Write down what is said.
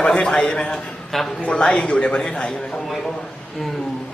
ประเทศไทยใช่ไหมครับ ครับ คนร้ายยังอยู่ในประเทศไทยใช่ไหมครับ อืม